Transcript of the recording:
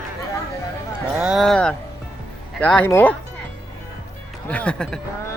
จ้าพี่หมู